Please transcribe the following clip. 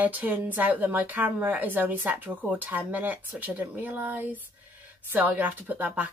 It turns out that my camera is only set to record 10 minutes, which I didn't realise. So I'm gonna have to put that back.